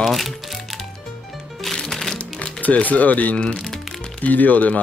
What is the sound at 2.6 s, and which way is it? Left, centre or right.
Speech, left.